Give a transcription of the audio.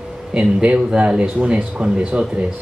En deuda les unes con les otres.